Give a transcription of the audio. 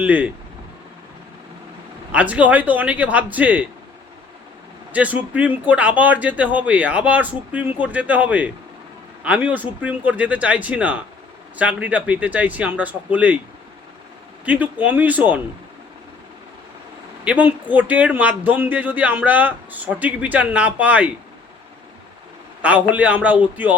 আজকে হয়তো অনেকে ভাবছে যে সুপ্রিম কোর্ট আবার যেতে হবে, আবার সুপ্রিম কোর্ট যেতে হবে। আমিও সুপ্রিম কোর্ট যেতে চাইছি না, চাকরিটা পেতে চাইছি আমরা সকলেই। কিন্তু কমিশন এবং কোর্টের মাধ্যম দিয়ে যদি আমরা সঠিক বিচার না পাই, তাহলে আমরা অতি